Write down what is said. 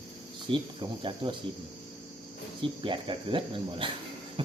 10ก็ฮู้จักตัว10 18ก็เกิดแม่นบ่ล่ะ